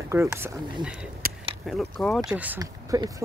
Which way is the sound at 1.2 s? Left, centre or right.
Right.